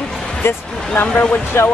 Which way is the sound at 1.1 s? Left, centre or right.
Left.